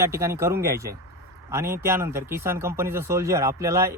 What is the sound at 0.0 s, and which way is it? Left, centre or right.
Speech, centre.